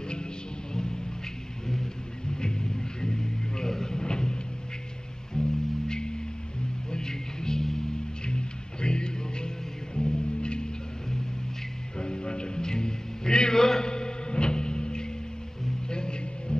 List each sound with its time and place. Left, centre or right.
2.3 s music: left
8.3 s music: left
12.0 s music: left